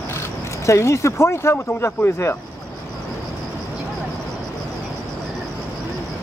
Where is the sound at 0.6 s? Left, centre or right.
Left.